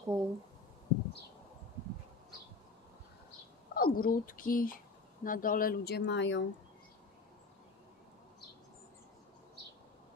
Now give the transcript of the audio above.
Ogródki na dole ludzie mają.